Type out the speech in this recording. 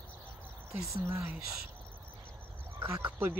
Ты знаешь, как победить.